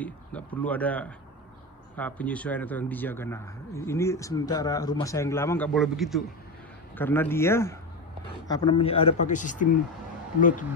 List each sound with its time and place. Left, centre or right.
0.6 s speech: centre; by 9.7 s left